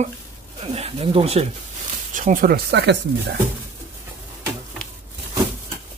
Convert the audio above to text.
냉동실 청소를 싹 했습니다.